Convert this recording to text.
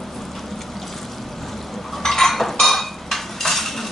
(no speech)